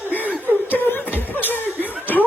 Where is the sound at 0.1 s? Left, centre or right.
Left.